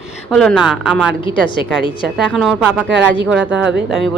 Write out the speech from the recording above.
বললো না, আমার গিটার শেখার ইচ্ছা। তা এখন ওর পাপাকে রাজি করাতে হবে। তো আমি।